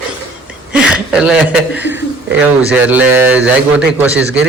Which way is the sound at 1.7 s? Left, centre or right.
Left.